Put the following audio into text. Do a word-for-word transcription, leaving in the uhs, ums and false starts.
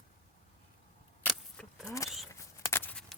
To też.